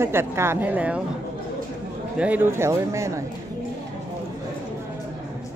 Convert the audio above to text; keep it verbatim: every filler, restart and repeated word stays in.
จัดการให้แล้ว เดี๋ยวให้ดูแถวให้แม่หน่อย